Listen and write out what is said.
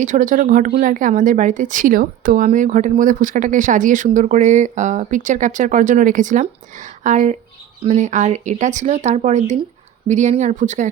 এই ছোটো ছোটো ঘটগুলো আর কি আমাদের বাড়িতে ছিল, তো আমি ওই ঘটের মধ্যে ফুচকাটাকে সাজিয়ে সুন্দর করে পিকচার ক্যাপচার করার জন্য রেখেছিলাম। আর এটা ছিল তার পরের দিন বিরিয়ানি আর ফুচকা।